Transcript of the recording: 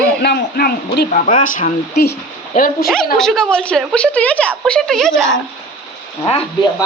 নামো নামো, ওরে বাবা শান্তি। এবার পুশুকে নাও। পুশুকে বলছে, পুশু তুই যা, পুশু তুই যা। হ্যাঁ।